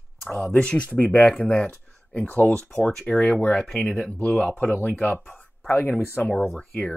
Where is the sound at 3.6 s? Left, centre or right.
Centre.